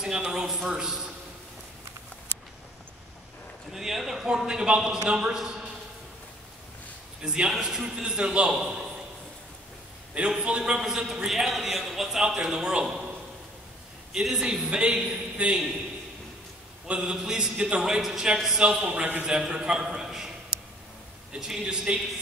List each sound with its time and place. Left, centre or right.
0.0 s a man's voice: centre
3.7 s a man's voice: centre
7.2 s a man's voice: centre
10.4 s speech: centre
11.2 s a man's voice: centre
14.3 s speech: centre
15.5 s a man's voice: centre
16.8 s speech: centre
17.8 s a man's voice: centre
21.4 s a man's voice: centre